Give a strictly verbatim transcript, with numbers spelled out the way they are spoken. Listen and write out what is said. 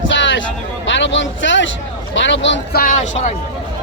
পঞ্চাশ, বারো পঞ্চাশ, বারো পঞ্চাশ সরাই।